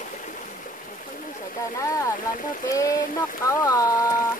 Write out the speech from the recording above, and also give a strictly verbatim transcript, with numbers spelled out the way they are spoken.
Không sợ đời nó lần thôi bên nó có.